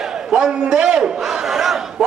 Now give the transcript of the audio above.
Vande.